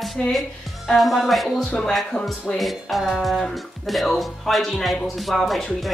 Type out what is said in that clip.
Too. By the way, all the swimwear comes with the little hygiene labels as well. Make sure you don't